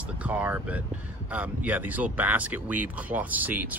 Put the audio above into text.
The car, but yeah, these little basket weave cloth seats.